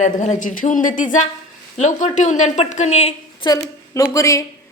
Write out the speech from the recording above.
घालायची, ठेवून दे ती, जा लवकर ठेवून दे आणि पटकन ये, चल लवकर ये.